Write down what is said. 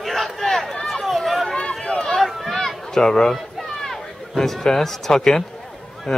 Good job, Rob. Nice pass. Tuck in. And then